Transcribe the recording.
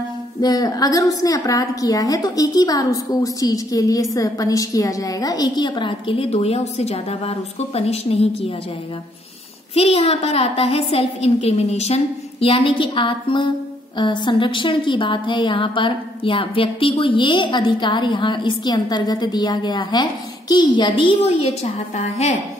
अगर उसने अपराध किया है तो एक ही बार उसको उस चीज के लिए पनिश किया जाएगा, एक ही अपराध के लिए दो या उससे ज्यादा बार उसको पनिश नहीं किया जाएगा। फिर यहाँ पर आता है सेल्फ इंक्रिमिनेशन, यानी कि आत्म संरक्षण की बात है यहाँ पर, या व्यक्ति को ये अधिकार यहाँ इसके अंतर्गत दिया गया है कि यदि वो ये चाहता है।